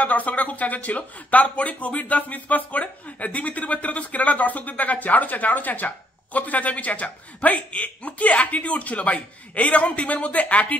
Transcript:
দর্শকরা খুব চেঁচাচ্ছিল। তারপরে প্রবীর দাস মিসপাস করে দিমিত্রি পেত্রাতোস কেরালা দর্শকদের দেখাচ্ছে আরো চেঁচা, আরো চেঁচা, কত চেঁচাবি চেঁচা। ভাই কি অ্যাটিটিউড ছিল ভাই, এইরকম টিমের মধ্যে।